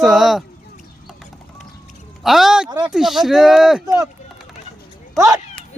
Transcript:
রে।